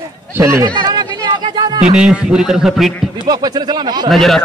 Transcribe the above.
चलिए दिनेश पूरी तरह से फिट नजर।